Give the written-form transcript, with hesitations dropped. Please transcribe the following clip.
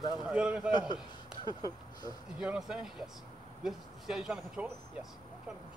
You know what I'm saying? You get what I'm saying? Yes. This, see how you're trying to control it? Yes. I'm trying to control.